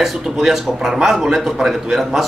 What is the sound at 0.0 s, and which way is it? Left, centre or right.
A man's voice, centre.